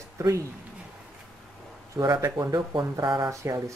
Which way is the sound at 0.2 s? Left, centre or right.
Right.